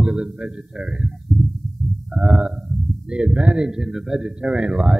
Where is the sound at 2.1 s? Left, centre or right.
Centre.